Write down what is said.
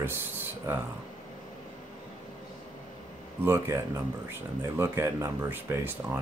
Look at numbers, and they look at numbers based on